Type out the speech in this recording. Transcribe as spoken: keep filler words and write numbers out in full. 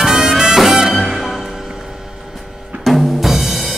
(no speech)